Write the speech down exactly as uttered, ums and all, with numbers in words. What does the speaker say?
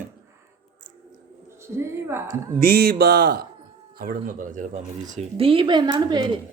ദീപ. അവിടെ നിന്ന് പറ, ചിലപ്പോൾ അമ്മ ചേച്ചി. ദീപ എന്നാണ് പേര്.